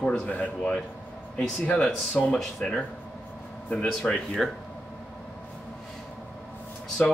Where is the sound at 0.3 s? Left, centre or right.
Left.